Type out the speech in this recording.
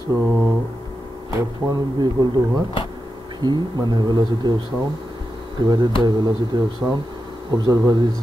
So F1 will be equal to what? V মানে velocity of sound divided by velocity of sound. Observer is